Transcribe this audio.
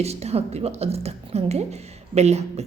ಎಷ್ಟು ಹಾಕ್ತೀವೋ ಅದ್ರ ತಕ್ಕಂಗೆ ಬೆಲ್ಲ ಹಾಕಬೇಕು.